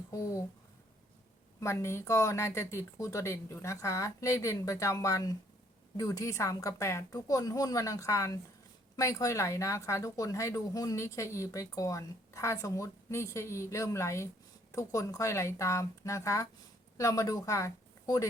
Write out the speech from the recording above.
คู่ วันนี้ก็น่าจะติดคู่ตัวเด่นอยู่นะคะ เลขเด่นประจำวัน อยู่ที่ 3 กับ 8 ทุกคนหุ้นวันอังคาร ไม่ค่อยไหลนะคะ ทุกคนให้ดูหุ้นนิเคอีไปก่อน ถ้าสมมตินิเคอีเริ่มไหล ทุกคนค่อยไหลตามนะคะ เรามาดูค่ะ คู่เด่น